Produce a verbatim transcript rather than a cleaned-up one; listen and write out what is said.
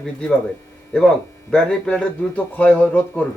বৃদ্ধি পাবে এবং ব্যাটারি প্লেটের দ্রুত ক্ষয় রোধ করবে।